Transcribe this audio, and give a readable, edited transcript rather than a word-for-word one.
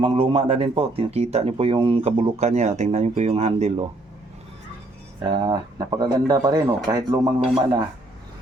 Lumang-luma na din po. Kita niyo po yung kabulukan niya. Tingnan niyo po yung handle, oh. Napakaganda pa rin, oh, kahit lumang-luma na.